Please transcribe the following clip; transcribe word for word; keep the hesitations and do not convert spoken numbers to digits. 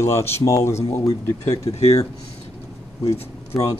A lot smaller than what we've depicted here. We've drawn